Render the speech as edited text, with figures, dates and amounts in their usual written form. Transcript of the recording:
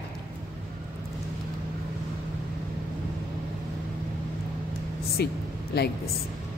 See, like this.